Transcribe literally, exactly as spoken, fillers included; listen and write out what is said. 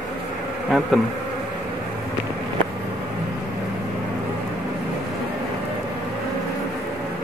Ngaten.